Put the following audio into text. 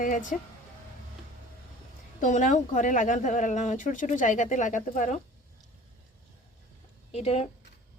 গেছে। তোমরাও ঘরে লাগাতে পারো, ছোটো ছোটো জায়গাতে লাগাতে পারো। এটা।